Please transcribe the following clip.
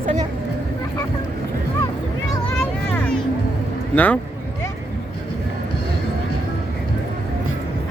No?